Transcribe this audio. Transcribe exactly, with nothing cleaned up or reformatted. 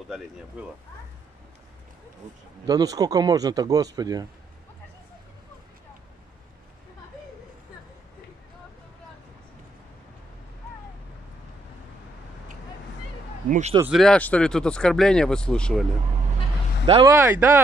Удаление было. Лучше не Да ну сколько можно-то, господи. Мы что, зря, что ли, тут оскорбления выслушивали? Давай, да!